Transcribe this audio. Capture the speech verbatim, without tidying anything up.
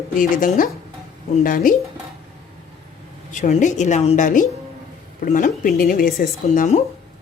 ఈ విధంగా ఉండాలి. చూడండి, ఇలా ఉండాలి. ఇప్పుడు మనం పిండిని వేసేసుకుందాము.